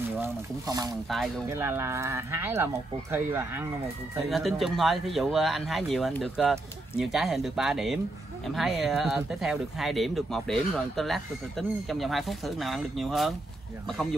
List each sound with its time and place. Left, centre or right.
0.2 s speech: centre